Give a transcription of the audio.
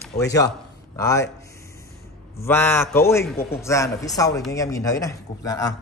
Ok chưa? Đấy. Và cấu hình của cục dàn ở phía sau thì như anh em nhìn thấy này, cục dàn.